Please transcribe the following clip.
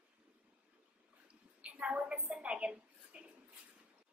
And now we're missing Megan.